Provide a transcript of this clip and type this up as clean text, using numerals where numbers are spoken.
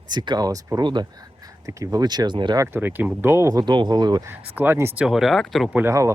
Цікава споруда, такий величезний реактор, який ми довго-довго лили. Складність цього реактору полягала